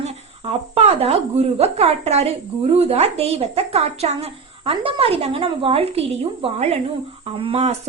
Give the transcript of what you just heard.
அப்பா தான் குருவை காட்டுறாரு, குரு தான் தெய்வத்தை காட்டுறாங்க. அந்த மாதிரி தாங்க நம்ம வாழ்க்கையிலையும் வாழணும். அம்மா.